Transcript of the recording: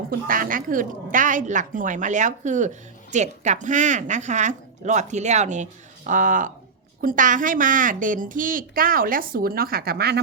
คุณตานะคือได้หลักหน่วยมาแล้วคือ 7 กับ 5 นะคะ รอบที่แล้วนี่ คุณตาให้มาเด่นที่ 9 และ 0 เนาะค่ะกับมา